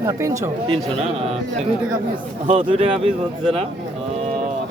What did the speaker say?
না, 300। 300 না? 2 টাকা পিস। ও, 2 টাকা পিস বলছে না? ও।